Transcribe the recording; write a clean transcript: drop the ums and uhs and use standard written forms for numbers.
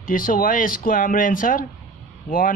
त्यसो भए यसको हाम्रो एन्सर 1।